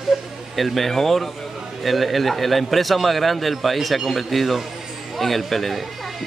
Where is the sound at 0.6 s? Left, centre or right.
Centre.